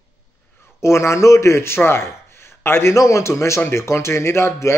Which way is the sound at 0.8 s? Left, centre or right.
Left.